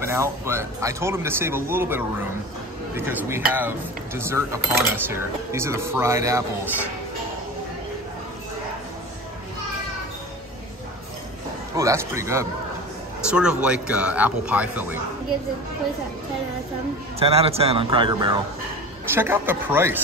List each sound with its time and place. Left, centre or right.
0.0 s speech: centre
11.7 s speech: centre
17.2 s speech: centre